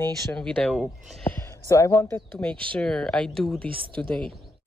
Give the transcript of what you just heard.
Video. So I wanted to make sure I do this today.